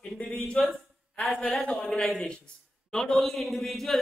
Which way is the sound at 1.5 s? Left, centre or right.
Centre.